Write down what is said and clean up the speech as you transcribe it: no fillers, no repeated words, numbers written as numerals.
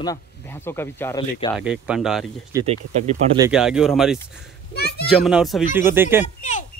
ना भैंसों का भी चारा लेके आ गए, एक पंड आ रही है, ये देखे तगड़ी पंड लेके आ गई। और हमारी जमुना और स्वीटी को देखे।